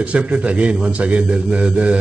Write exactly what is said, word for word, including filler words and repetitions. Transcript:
Accept it again, once again. The, the